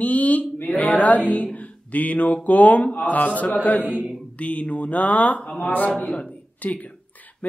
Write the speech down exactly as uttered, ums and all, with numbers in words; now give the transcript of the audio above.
मेरा दीन, दीनुकुम आप सबका दीन, दीनुना हमारा दीन। ठीक है।